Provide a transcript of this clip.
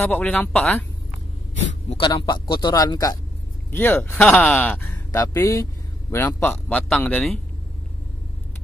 Sahabat boleh nampak eh. Bukan nampak kotoran kat gear. Tapi boleh nampak batang dia ni.